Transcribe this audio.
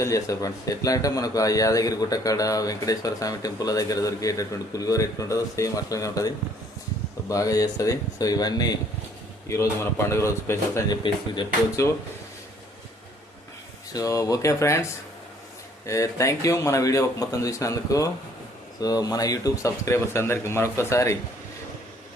చేస్తారు ఫ్రెండ్స్. ఎట్లా అంటే మనకు ఆ యాదగిరి గుట్టకాడ వెంకటేశ్వర స్వామి టెంపుల్ దగ్గర దొరికేటటువంటి పులిహోర ఎట్లుంటుందో సేమ్ అట్లనే ఉంటుంది. సో బాగా చేస్తుంది. సో ఇవన్నీ ఈరోజు మన పండుగ రోజు స్పెషల్స్ అని చెప్పేసి చెప్పుకోవచ్చు. So okay friends, thank you మన వీడియో మొత్తం చూసినందుకు. సో మన యూట్యూబ్ సబ్స్క్రైబర్స్ అందరికీ మరొకసారి.